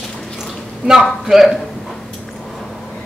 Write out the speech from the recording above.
Not good.